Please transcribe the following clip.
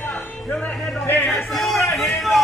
Peel that hand off. Peel that hand off.